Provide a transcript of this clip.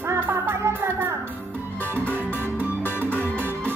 Ah, Papa yan lang.